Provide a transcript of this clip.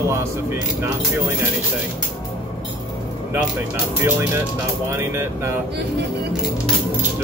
Philosophy, not feeling anything. Nothing, not feeling it, not wanting it, not.